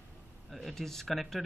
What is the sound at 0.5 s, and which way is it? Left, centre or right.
Speech, centre.